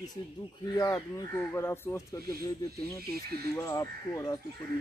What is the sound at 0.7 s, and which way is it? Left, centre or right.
Speech, centre.